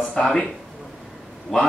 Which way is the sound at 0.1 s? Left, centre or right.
Centre.